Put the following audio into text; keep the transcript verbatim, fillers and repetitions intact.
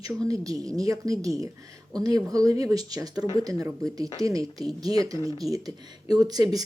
Нічого не діє, ніяк не діє. У неї в голові весь час робити, не робити, йти, не йти, діяти, не діяти. І оце.